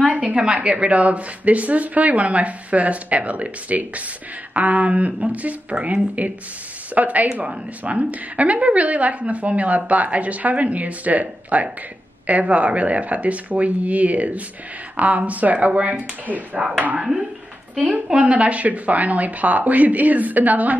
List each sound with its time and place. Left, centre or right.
0.1 s a sound: right
0.4 s a woman's voice: right
7.0 s a woman's voice: right